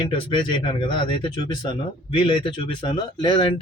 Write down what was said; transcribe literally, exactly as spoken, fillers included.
Spray చేసినాను కదా, అదైతే చూపిస్తాను, వీలైతే చూపిస్తాను, లేదంటే.